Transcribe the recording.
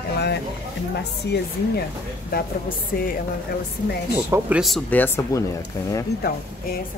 Ela é maciazinha, dá pra você, ela se mexe. Amor, qual o preço dessa boneca, né? Então, essa